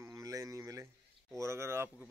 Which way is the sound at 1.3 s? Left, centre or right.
Right.